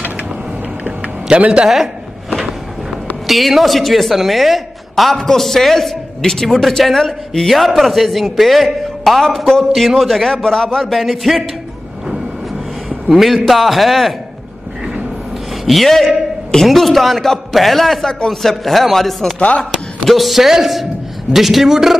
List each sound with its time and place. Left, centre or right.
1.3 s speech: right
3.3 s a woman's voice: centre
10.3 s speech: centre
10.9 s a woman's voice: centre
13.1 s a woman's voice: centre
15.6 s a woman's voice: centre